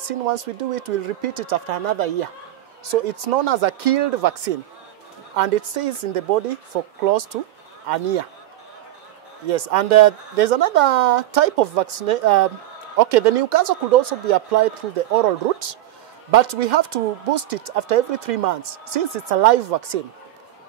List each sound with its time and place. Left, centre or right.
0.0 s speech: right
9.5 s speech: right